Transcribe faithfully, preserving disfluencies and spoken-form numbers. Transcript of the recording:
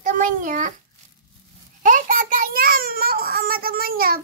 Temannya. Eh, kakaknya mau sama temannya.